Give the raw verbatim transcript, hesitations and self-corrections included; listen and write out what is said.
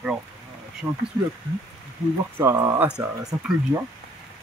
Alors, je suis un peu sous la pluie. Vous pouvez voir que ça, ah, ça, ça pleut bien.